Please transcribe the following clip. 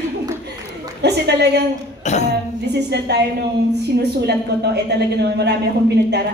Kasi talagang this is the time nung sinusulat ko to, eh talaga naman marami akong pinagdaraanan.